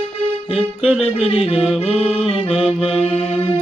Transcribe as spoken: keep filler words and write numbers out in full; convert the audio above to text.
ఎక్కడ పెరిగావో బాబా.